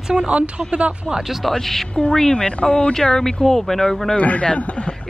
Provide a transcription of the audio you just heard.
Someone on top of that flat just started screaming, oh, Jeremy Corbyn, over and over again.